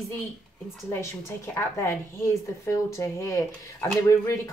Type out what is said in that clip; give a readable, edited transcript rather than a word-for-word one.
Easy installation. We take it out there and here's the filter here, and they were really